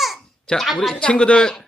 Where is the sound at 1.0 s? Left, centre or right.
Left.